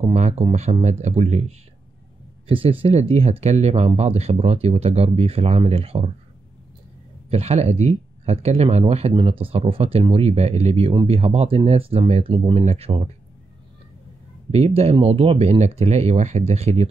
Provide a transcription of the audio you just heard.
معكم محمد أبو الليل. في السلسلة دي هتكلم عن بعض خبراتي وتجاربي في العمل الحر. في الحلقة دي هتكلم عن واحد من التصرفات المريبة اللي بيقوم بيها بعض الناس لما يطلبوا منك شغل. بيبدأ الموضوع بإنك تلاقي واحد داخل.